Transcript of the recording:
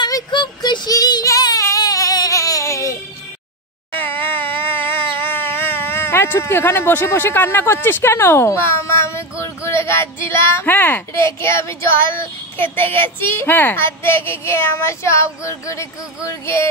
আমি খুব খুশি। হ্যাঁ ছুটকি, ওখানে বসে বসে কান্না করছিস কেন? মামা, আমি কুরকুরে খাচ্ছিলাম, হ্যাঁ, রেখে আমি জল খেতে গেছি, হ্যাঁ, আর দেখে গিয়ে আমার সব কুরকুরে কুকুর খেয়ে।